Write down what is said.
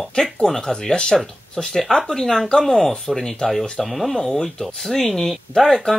結構な数いらっしゃると。そしてアプリなんかもそれに対応したものも多いと。ついに誰か